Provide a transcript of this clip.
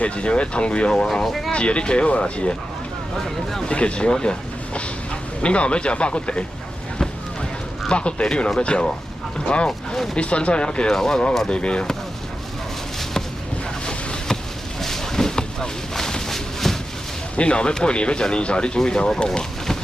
摕一张彼汤类予我吼，是的，你摕好啊，是的，你摕一张起来。恁敢有欲食肉骨茶？肉骨茶你有人欲食无？好，你选菜遐摕啦，我共卖卖啦。你若欲过年欲食年菜，你注意听我讲啊。